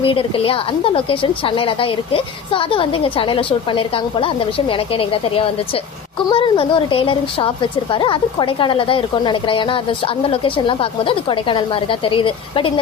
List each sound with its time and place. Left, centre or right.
0.0 s a woman's voice: left